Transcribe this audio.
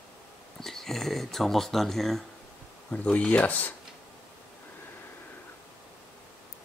Okay, it's almost done here. I'm going to go yes.